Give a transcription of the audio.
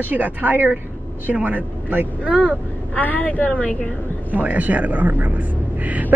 She got tired. She didn't want to, like... No, I had to go to my grandma's. Oh yeah, she had to go to her grandma's. But